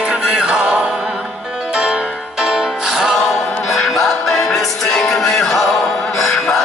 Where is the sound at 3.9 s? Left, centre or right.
Centre.